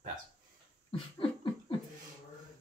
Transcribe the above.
Pass.